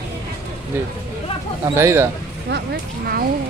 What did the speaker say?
Ndi? Tambahi ta? Wah, wes mau.